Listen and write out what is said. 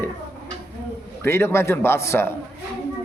তো এইরকম একজন বাদশাহ।